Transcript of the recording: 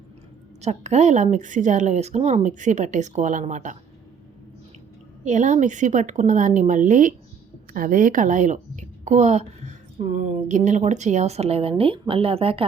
చక్కగా ఇలా మిక్సీ జార్లో వేసుకొని మనం మిక్సీ పట్టేసుకోవాలన్నమాట. ఎలా మిక్సీ పట్టుకున్న దాన్ని మళ్ళీ అదే కళాయిలో, ఎక్కువ గిన్నెలు కూడా చేయవసరం లేదండి. మళ్ళీ అదే.